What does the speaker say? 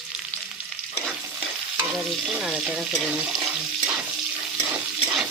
এবার একটু নাড়াচাড়া করে নিচ্ছি।